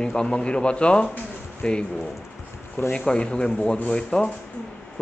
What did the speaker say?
그러니까 암만 길어봤자 they고. 그러니까 이 속에 뭐가 들어있다?